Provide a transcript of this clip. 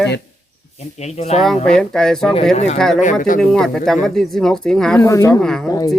เห็นเสียงอยู่ ซองไปเห็นไก่ซองไปเห็นเลขท้ายรางวัลที่ 1 งวดประจำวันที่ 16 สิงหาคม 2564